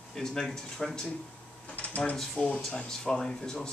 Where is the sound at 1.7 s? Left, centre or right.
Left.